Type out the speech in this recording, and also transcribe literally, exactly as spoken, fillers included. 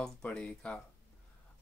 बढ़ेगा।